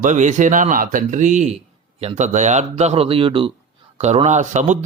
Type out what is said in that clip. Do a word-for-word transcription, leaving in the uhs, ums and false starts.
వేసేనా నా తండ్రి, ఎంత దయార్థ హృదయుడు, కరుణా సముద్ర.